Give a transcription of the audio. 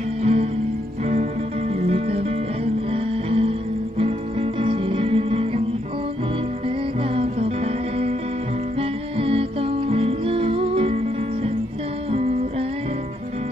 อยู่กับเวลา ที่มันยังหมุนให้ก้าวต่อไป แม้ต้องเหงา สักเท่าไร